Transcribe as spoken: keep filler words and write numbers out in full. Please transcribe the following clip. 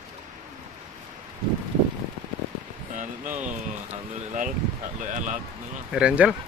Renjel.